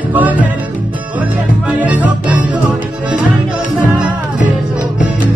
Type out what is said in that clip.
Con él, porque en varias ocasiones 3 años ha de llover.